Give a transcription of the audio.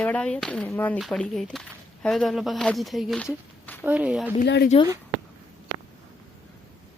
લેવડાવી હતી ને માંદી પડી ગઈ હતી. હવે તો લગભગ હાજી થઈ ગઈ છે. અરે, આ બિલાડી જો તો.